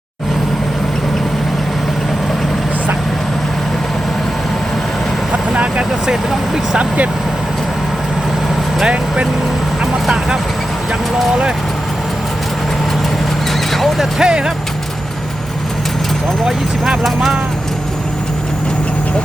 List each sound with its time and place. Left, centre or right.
6.7 s speech: right
9.8 s vehicle: centre
13.7 s neigh: centre
14.2 s speech: centre